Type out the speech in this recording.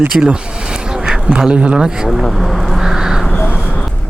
ছিল, ভালোই হলো না? বললাম।